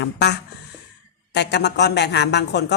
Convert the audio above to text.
มปะ แต่กรรมกรแบกหามบางคนก็